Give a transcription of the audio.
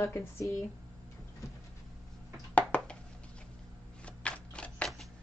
Look and see.